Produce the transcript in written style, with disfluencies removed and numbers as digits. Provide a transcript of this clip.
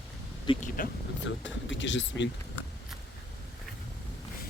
Дикий, да? Оце от дикий жасмін.